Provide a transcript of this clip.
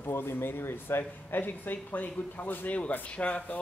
Broadlea Media is. So as you can see, plenty of good colours there. We've got charcoal,